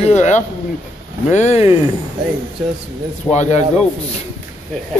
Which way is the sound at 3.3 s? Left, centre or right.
Left.